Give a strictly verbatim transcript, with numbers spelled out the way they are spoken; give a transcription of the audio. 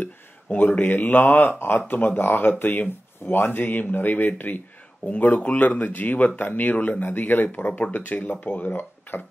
உங்களுடைய எல்லா ஆத்ம தாகத்தையும் வாஞ்சையும் நிறைவேற்றி உங்களுக்குள்ளிருந்து ஜீவ தண்ணீர் உள்ள நதிகளை புறப்பட்டு செல்ல போகிற.